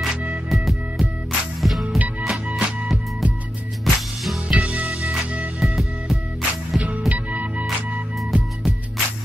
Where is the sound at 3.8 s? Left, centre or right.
Centre.